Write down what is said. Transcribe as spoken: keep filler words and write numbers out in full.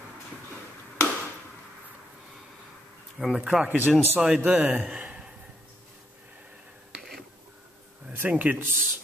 And the crack is inside there. I think it's